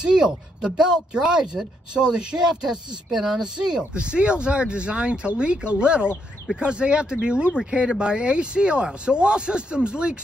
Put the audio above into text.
Seal. The belt drives it, so the shaft has to spin on a seal. The seals are designed to leak a little because they have to be lubricated by AC oil. So all systems leak.